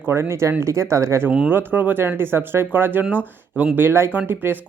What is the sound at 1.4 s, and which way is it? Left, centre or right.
Speech, right.